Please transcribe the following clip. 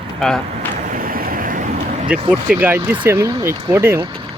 যে কোটটি গায়ে দিচ্ছি আমি, এই কোটেও।